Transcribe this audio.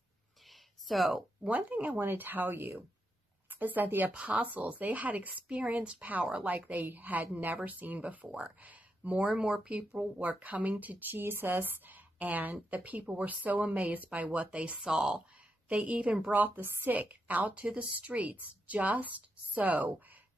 So one thing I want to tell you is that the apostles, they had experienced power like they had never seen before. More and more people were coming to Jesus, and the people were so amazed by what they saw. They even brought the sick out to the streets just so